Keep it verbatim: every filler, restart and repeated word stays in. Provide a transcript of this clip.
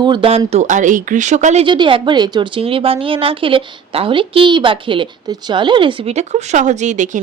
দুর্দান্ত। আর এই গ্রীষ্মকালে যদি একবার এঁচোড় চিংড়ি বানিয়ে না খেলে তাহলে কী বা খেলে। তো চলো রেসিপিটা খুব সহজেই দেখে।